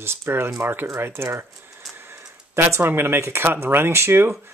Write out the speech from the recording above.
Just barely mark it right there. That's where I'm going to make a cut in the running shoe.